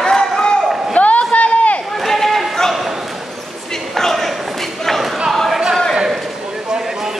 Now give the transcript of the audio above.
Go, Khalid!